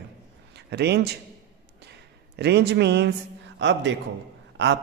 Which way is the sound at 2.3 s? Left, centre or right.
Right.